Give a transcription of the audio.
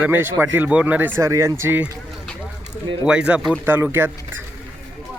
Ramesh Patil Bornare sir यांची वैजापूर तालुक्यात.